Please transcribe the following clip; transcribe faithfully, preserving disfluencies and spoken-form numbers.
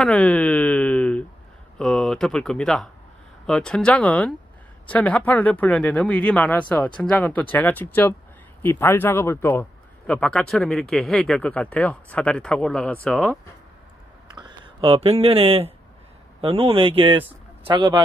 합판을 어, 덮을 겁니다. 어, 천장은 처음에 합판을 덮으려는데 너무 일이 많아서 천장은 또 제가 직접 이 발 작업을 또 바깥처럼 이렇게 해야 될 것 같아요. 사다리 타고 올라가서 어, 벽면에 누우면 이게 작업할.